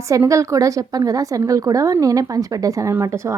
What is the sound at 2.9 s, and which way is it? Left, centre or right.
Speech, right.